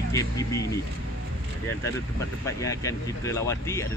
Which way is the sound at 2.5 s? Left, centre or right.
Centre.